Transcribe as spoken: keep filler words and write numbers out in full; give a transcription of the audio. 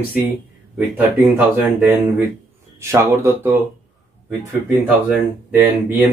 C with thirteen thousand, then with Sagar Dutta with fifteen thousand, then B M.